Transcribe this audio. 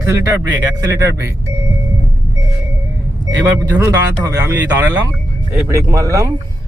Accelerator brake, accelerator brake. এবার ধরুন দাঁড়াতে হবে, আমি এই দাঁড়ালাম, এই ব্রেক মারলাম।